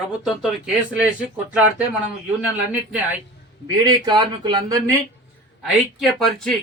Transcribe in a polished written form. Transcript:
ప్రభుత్వంతో కేసులేసి కొట్లాడితే మనం యూనియన్లన్నింటినీ, బీడీ కార్మికులందరినీ ఐక్యపరిచి.